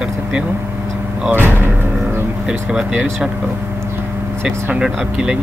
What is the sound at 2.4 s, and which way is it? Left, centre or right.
Speech, centre.